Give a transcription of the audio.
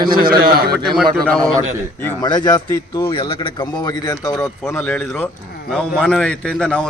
ಪ್ರತಿಭಟನೆ ಮಾಡ್ತೀವಿ ನಾವು. ಈಗ ಮಳೆ ಜಾಸ್ತಿ ಇತ್ತು, ಎಲ್ಲ ಕಡೆ ಕಂಬವಾಗಿದೆ ಅಂತ ಅವರು ಫೋನಲ್ಲಿ ಹೇಳಿದ್ರು. ನಾವು ಮಾನವೀಯತೆಯಿಂದ ನಾವು.